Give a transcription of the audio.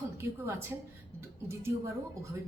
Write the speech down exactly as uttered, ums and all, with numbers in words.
কেউ কেউ আছেন দ্বিতীয়বারও ওভাবে।